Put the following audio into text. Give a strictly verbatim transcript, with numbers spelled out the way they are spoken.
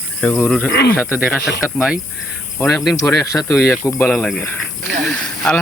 গরুর সাথে দেখা সাক্ষাৎ নাই, অনেকদিন পরে একসাথে হইয়া খুব ভালো লাগে।